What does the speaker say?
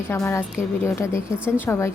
আমার আজকের ভিডিওটা দেখেছেন সবাই।